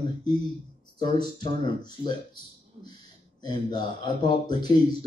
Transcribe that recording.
He starts turning flips. And I popped the cage.